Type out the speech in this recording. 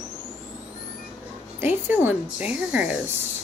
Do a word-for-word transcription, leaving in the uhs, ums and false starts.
They feel embarrassed.